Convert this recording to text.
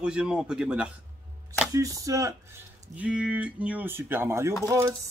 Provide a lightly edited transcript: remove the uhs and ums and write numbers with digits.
Approvisionnement en Pokémon Arceus, du New Super Mario Bros.